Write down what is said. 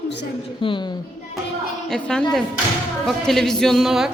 Sence? Efendim. Bak televizyonuna bak.